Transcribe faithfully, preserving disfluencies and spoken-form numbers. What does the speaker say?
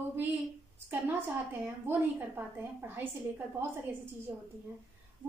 भी करना चाहते हैं वो नहीं कर पाते हैं। पढ़ाई से लेकर बहुत सारी ऐसी चीज़ें होती हैं। वो।